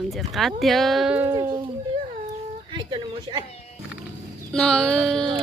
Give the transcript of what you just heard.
Ntxim qab tiag. No.